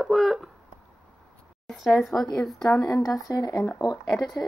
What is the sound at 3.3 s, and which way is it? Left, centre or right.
Speech, left.